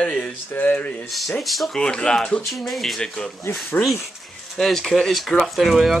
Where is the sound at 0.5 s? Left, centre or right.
Left.